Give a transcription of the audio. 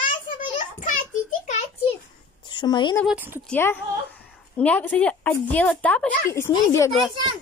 Что Марина вот, тут я. Я, кстати, одела тапочки и с ним бегала.